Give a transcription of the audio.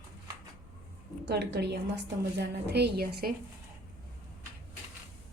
કડકડિયા મસ્ત મજાના થઈ ગયા છે.